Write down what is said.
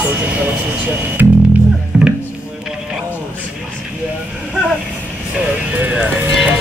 Yeah.